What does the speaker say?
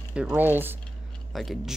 It rolls like a